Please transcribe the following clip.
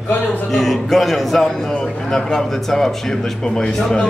I gonią za mną i naprawdę cała przyjemność po mojej stronie.